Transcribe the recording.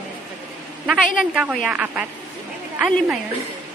Nakailan ka, kuya? Apat? Ah, lima yun.